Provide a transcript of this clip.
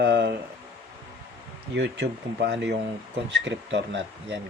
YouTube kung paano yung conscriptor nut. Yan.